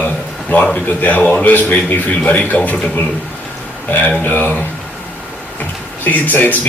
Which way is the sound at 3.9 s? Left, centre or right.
Left.